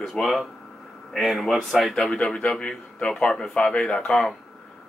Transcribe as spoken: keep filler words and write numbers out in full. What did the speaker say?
As well, and website w w w dot the apartment five A dot com.